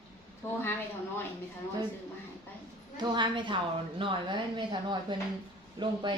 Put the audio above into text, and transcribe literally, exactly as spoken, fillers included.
โทรหาแม่เฒ่าน้อยแม่เฒ่าน้อยซื้อมาให้ไป โทรหาแม่เฒ่าหน่อยว่าแม่เฒ่าน้อยเพิ่นลงไป